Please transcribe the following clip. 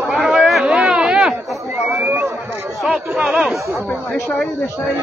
Solta o balão! Deixa aí, deixa aí.